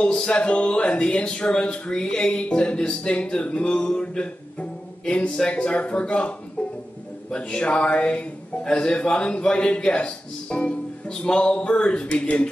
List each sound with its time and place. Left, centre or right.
0.0 s speech: centre